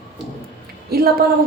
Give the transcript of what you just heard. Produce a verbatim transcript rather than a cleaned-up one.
ಇಲ್ಲಪ್ಪ ನಮಗೆ.